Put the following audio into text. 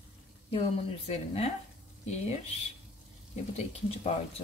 Yağımın üzerine bir ve bu da ikinci bardağı.